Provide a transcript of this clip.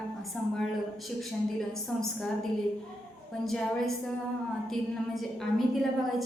सांभाळलं, शिक्षण दिलं, संस्कार दिले. पण ज्यावेळेस ती म्हणजे आम्ही तिला बघायची.